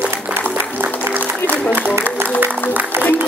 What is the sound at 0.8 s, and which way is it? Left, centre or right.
Music, right.